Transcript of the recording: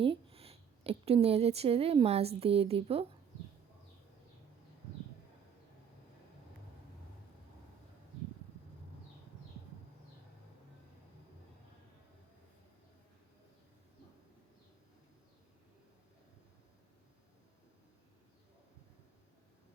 একটু নেড়ে ছেড়ে মাছ দিয়ে দিব।